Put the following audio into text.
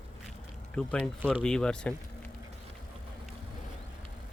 2.4 V version.